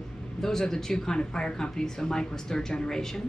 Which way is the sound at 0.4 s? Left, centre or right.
Centre.